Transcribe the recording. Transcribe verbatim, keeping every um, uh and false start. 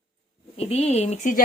ఇది మిక్సీ.